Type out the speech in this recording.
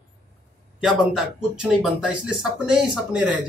क्या बनता है? कुछ नहीं बनता। इसलिए सपने ही सपने रह।